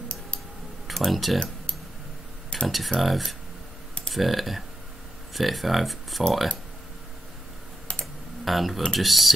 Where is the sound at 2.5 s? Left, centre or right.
Centre.